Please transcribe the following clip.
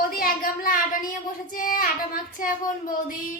বৌদি এক গামলা আটা নিয়ে বসেছে, আটা মাখছে এখন বৌদি।